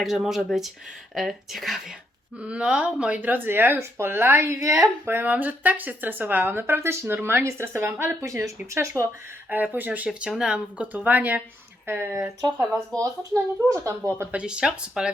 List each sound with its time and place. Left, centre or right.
0.0 s speech: centre
2.4 s speech: centre; by 4.9 s right
5.0 s speech: right
8.2 s speech: right
8.7 s speech: right
9.5 s speech: right
10.2 s speech: centre; by 12.3 s right
13.0 s speech: right
14.3 s speech: centre